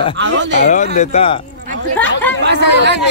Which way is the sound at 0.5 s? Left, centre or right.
Left.